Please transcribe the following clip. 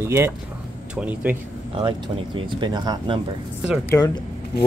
We get 23. I like 23. It's been a hot number. This is our third